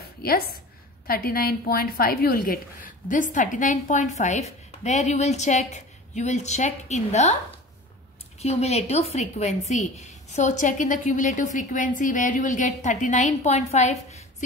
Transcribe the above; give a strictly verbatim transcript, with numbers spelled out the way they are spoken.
Yes, thirty-nine point five you will get. This thirty-nine point five, where you will check? You will check in the cumulative frequency. So check in the cumulative frequency where you will get thirty-nine point five. See,